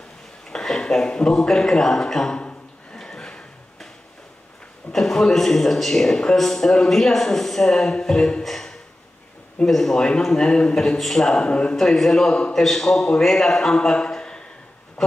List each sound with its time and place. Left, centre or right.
0.5 s a man's voice: centre
2.3 s a sound: centre
4.9 s a man's voice: centre
11.3 s speech: centre
11.7 s speech: centre